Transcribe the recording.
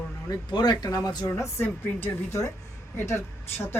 অনেক বড় একটা নামাজ ওড়না, সেম প্রিন্টের ভিতরে। এটার সাথে।